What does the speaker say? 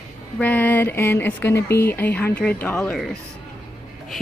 Red, and it's going to be $100.